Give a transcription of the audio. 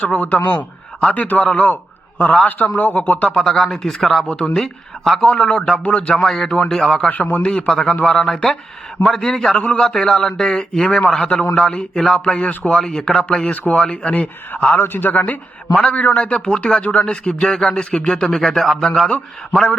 ప్రభుత్వము అతి త్వరలో రాష్ట్రంలో ఒక కొత్త పథకాన్ని తీసుకురాబోతుంది. అకౌంట్లలో డబ్బులు జమ అయ్యేటువంటి అవకాశం ఉంది ఈ పథకం ద్వారానైతే. మరి దీనికి అర్హులుగా తేలాలంటే ఏమేమి అర్హతలు ఉండాలి, ఎలా అప్లై చేసుకోవాలి, ఎక్కడ అప్లై చేసుకోవాలి అని ఆలోచించకండి. మన వీడియోనైతే పూర్తిగా చూడండి, స్కిప్ చేయకండి. స్కిప్ చేస్తే మీకైతే అర్థం కాదు. మన వీడియో.